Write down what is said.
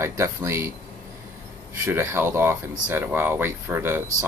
I definitely should have held off and said, well, I'll wait for the